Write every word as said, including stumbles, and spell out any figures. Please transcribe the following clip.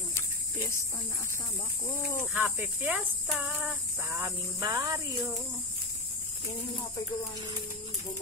Fiesta na asaba ko. Happy Fiesta sa aming baryo. Yan yung mga pagawa ng.